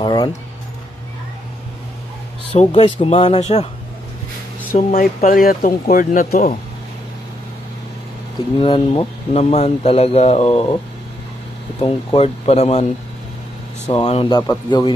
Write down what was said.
On. So guys, gumana siya. So may palya tong cord na to. Tignan mo naman talaga, oo. Itong cord pa naman. So anong dapat gawin?